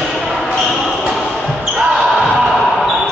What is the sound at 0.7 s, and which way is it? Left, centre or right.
Basketball bounce, centre.